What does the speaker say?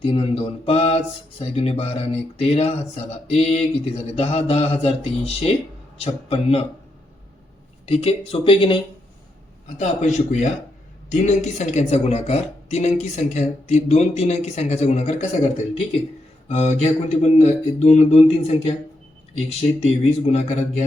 3 आणि 2 5, 6 दुने 12 आणि 1 13, हात झाला 1, इथे झाले 10, 10,356. ठीक आहे, सोपे की नाही? आता आपण शिकूया तीन अंकी संख्यांचा गुणाकार. तीन अंकी संख्या, ती दोन तीन अंकी संख्याचा गुणाकार कसा करता येईल. ठीक आहे, घ्या कोणती पण दोन दोन तीन संख्या. 123 गुणाकारात घ्या.